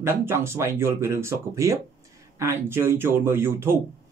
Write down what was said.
ដឹងចង់ស្វែងយល់ពីរឿងសុខភាព អាចអញ្ជើញចូលមើល YouTube។